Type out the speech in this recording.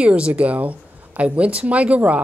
Years ago, I went to my garage.